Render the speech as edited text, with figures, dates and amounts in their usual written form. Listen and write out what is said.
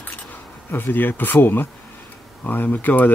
a video performer. I am a guy.